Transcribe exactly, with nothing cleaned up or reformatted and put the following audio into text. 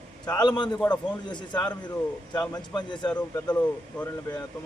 చాలామంది కూడా ఫోన్లు చేసి, సార్ మీరు చాలా మంచి పని చేశారు, పెద్దలు గౌరవ.